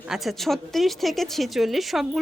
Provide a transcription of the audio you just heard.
আচ্ছা, 36 থেকে 46 সবগুলো।